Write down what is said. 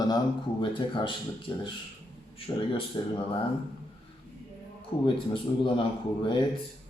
Kuvvete karşılık gelir. Şöyle gösterelim hemen. Kuvvetimiz, uygulanan kuvvet.